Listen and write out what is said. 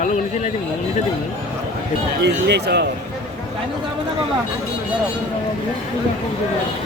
ভালো নিচে দিমু, নিচে দিমু। এই নিয়েছ।